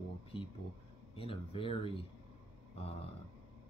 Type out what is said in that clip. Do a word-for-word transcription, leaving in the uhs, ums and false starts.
People in a very uh,